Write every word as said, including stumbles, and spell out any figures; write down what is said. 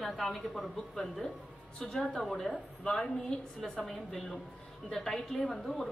நான் காமிக்க போகிற புக் வந்து சுஜாதாவோட வாய்மையே சில சமயம் வெல்லும். இந்த டைட்டிலே வந்து ஒரு